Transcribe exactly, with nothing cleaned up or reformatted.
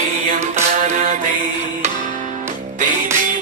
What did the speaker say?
താനാദേ.